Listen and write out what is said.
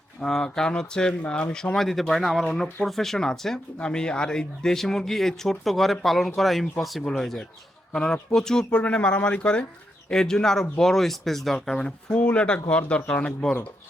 কারণ হচ্ছে আমি সময় দিতে পারি না, আমার অন্য প্রফেশন আছে। আমি আর এই দেশি মুরগি এই ছোট্ট ঘরে পালন করা ইম্পসিবল হয়ে যায়, কারণ ওরা প্রচুর পরিমাণে মারামারি করে। এর জন্য আরও বড় স্পেস দরকার, মানে ফুল একটা ঘর দরকার, অনেক বড়।